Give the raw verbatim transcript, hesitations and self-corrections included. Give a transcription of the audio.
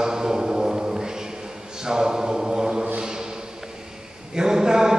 Odgovornošću, sa odgovornošću. Evo ta.